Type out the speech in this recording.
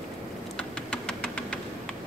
(no speech)